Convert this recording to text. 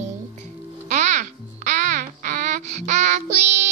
Ah, ah, ah, ah, wee.